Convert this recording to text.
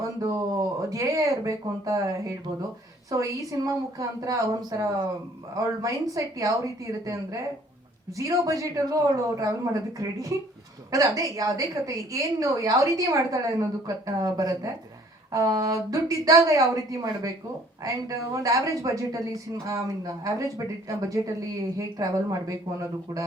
ಒಂದು ಧ್ಯೇಯ ಇರಬೇಕು ಅಂತ ಹೇಳ್ಬೋದು. ಸೊ ಈ ಸಿನಿಮಾ ಮುಖಾಂತರ ಒಂಥರ ಅವಳ ಮೈಂಡ್ ಸೆಟ್ ಯಾವ ರೀತಿ ಇರುತ್ತೆ ಅಂದ್ರೆ, ಝೀರೋ ಬಜೆಟ್ ಅಲ್ಲೂ ಅವಳು ಟ್ರಾವೆಲ್ ಮಾಡೋದಕ್ಕೆ ರೆಡಿ. ಅದೇ ಯಾವುದೇ ಕತೆ ಏನು ಯಾವ ರೀತಿ ಮಾಡ್ತಾಳೆ ಅನ್ನೋದು ಬರುತ್ತೆ. ದುಡ್ಡಿದ್ದಾಗ ಯಾವ ರೀತಿ ಮಾಡಬೇಕು ಅಂಡ್ ಒಂದು ಆವ್ರೇಜ್ ಬಜೆಟ್ ಅಲ್ಲಿ cinema, I mean, average budget ಅಲ್ಲಿ ಹೇಗೆ ಟ್ರಾವೆಲ್ ಮಾಡಬೇಕು ಅನ್ನೋದು ಕೂಡ.